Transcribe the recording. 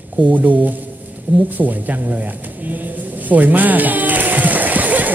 ครูดูมุกสวยจังเลยอ่ะ สวยมากอ่ะ